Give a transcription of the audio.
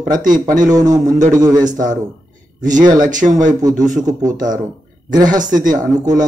ప్రతి పనిలోనూ ముందడుగు వేస్తారు. విజయ లక్ష్యం వైపు దూసుకుపోతారు. గ్రహస్థితి అనుకూలంగా.